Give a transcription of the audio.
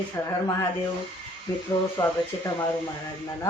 હર હર મહાદેવ. મિત્રો, સ્વાગત છે તમારું મારા આજના.